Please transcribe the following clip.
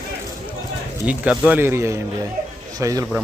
ఈ గద్వాల ఏరియా అండి. సైజులు.